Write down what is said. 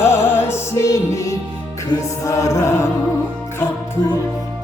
하시니 그 사랑 갚을.